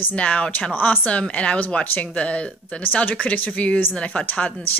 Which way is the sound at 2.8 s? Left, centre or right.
Left.